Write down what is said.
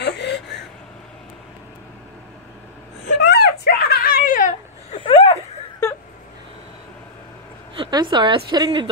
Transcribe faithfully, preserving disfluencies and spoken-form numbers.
Ah, try! I'm sorry, I was petting the